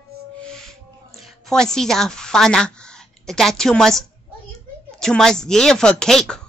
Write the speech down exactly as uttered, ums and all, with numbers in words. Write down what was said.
For season fun, that too much, too much year for cake.